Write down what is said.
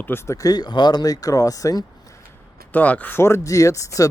Ось такий гарний красень. Так, Фордець, це.